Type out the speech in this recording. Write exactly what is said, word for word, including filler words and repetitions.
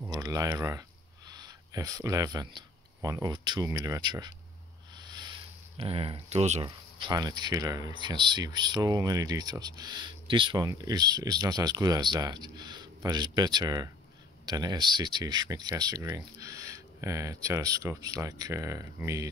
Or Lyra F eleven one oh two millimeter. Uh, those are planet killer. You can see so many details. This one is, is not as good as that, but it's better than S C T Schmidt-Cassegrain uh, telescopes like uh, Meade.